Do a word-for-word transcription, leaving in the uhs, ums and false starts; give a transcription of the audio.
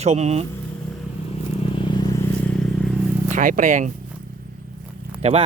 ชม ขายแปลง แต่ว่า